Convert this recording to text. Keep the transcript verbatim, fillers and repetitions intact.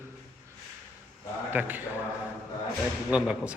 Tak. Tak wygląda posadzka.